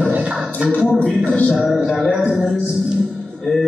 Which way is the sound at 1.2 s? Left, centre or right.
Left.